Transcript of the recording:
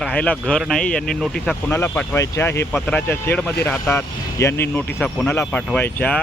राहायला घर नाही, यांनी नोटिसा कोणाला पाठवायच्या? हे पत्राच्या शेडमध्ये राहतात, यांनी नोटिसा कोणाला पाठवायच्या?